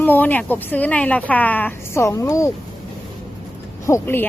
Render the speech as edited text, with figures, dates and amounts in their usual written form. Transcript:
โมเนี่ยกบซื้อในราคา2ลูก6เหรียญ